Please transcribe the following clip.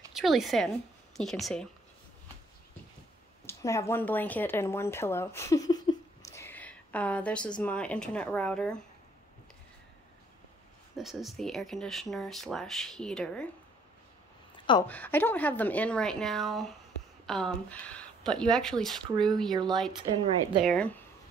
It's really thin, you can see. And I have one blanket and one pillow. This is my internet router. This is the air conditioner slash heater. Oh, I don't have them in right now, but you actually screw your lights in right there.